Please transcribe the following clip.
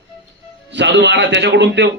साधू महाराज त्याच्याकडून ते.